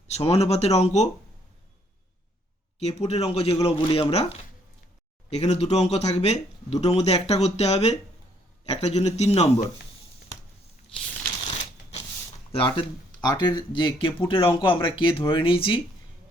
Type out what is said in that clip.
সমানুপাতের অঙ্ক, কেপুটের অঙ্ক যেগুলো বলি আমরা, এখানে দুটো অঙ্ক থাকবে, দুটোর মধ্যে একটা করতে হবে, একটার জন্য 3 নম্বর। তাহলে আটের যে কেপুটের অঙ্ক আমরা কে ধরে নিয়েছি।